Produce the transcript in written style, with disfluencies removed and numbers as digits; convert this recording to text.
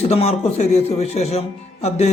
വിശുദ്ധ മാർക്കോസ് എഴുതിയ സുവിശേഷം അധ്യായം.